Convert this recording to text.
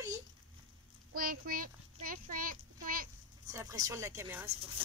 C'est la pression de la caméra, c'est pour ça.